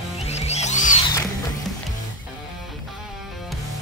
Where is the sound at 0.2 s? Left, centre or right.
Left.